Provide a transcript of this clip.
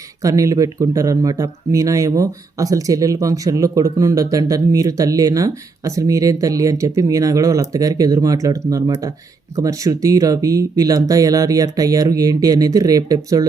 కన్నీళ్ళు పెట్టుకుంటారనమాట. మీనా ఏమో అసలు చెల్లెల ఫంక్షన్లో కొడుకును ఉండొద్దంటారు, మీరు తల్లేనా, అసలు మీరేం తల్లి అని చెప్పి మీనా కూడా వాళ్ళ అత్తగారికి ఎదురు మాట్లాడుతుంది అనమాట. ఇంకా మరి శృతి, రవి వీళ్ళంతా ఎలా రియాక్ట్ అయ్యారు ఏంటి అనేది రేపు ఎపిసోడ్లో.